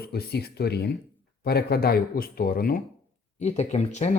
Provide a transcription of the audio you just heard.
З усіх сторін, перекладаю у сторону і таким чином.